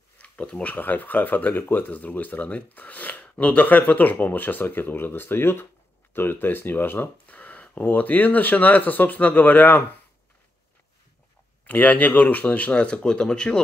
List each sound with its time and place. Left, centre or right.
0.2 s speech: left
11.6 s speech: left